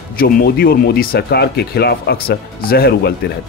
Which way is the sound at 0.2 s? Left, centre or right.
Left.